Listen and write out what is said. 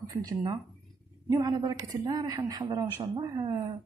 في الجنة. اليوم على بركة الله راح نحضر ان شاء الله.